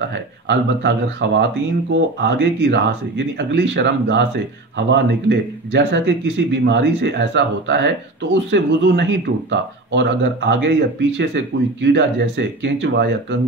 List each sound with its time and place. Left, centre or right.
0.5 s speech: right